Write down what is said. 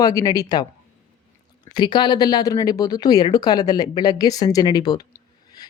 ನಡೀತಾವೆ. ತ್ರಿಕಾಲದಲ್ಲಾದರೂ ನಡಿಬೋದು ಅಥವಾ ಎರಡು ಕಾಲದಲ್ಲೇ, ಬೆಳಗ್ಗೆ ಸಂಜೆ ನಡಿಬೋದು.